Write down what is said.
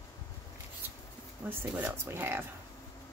Let's see what else we have.